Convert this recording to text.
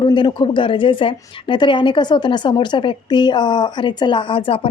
देणं खूप गरजेचं आहे. नाहीतर याने कसं होतं ना, समोरचा व्यक्ती अरे चला आज आपण.